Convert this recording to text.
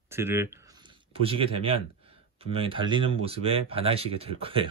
보시게 되면 분명히 달리는 모습에 반하시게 될 거예요.